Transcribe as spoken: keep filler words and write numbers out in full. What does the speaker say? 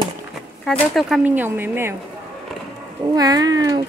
Cadê o teu caminhão, Memel? Uau!